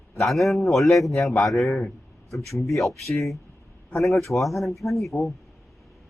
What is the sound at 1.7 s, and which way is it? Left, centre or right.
Speech, centre.